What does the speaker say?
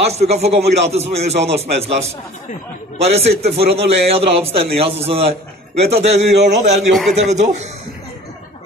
Lars, du kan få komme gratis på mine show når som helst, Lars. Bare sitte foran og le og dra opp stemninga sånn som det der. Vet du at det du gjør nå, det er en jobb i TV 2?